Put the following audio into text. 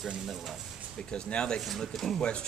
They're in the middle of, because now they can look at the question.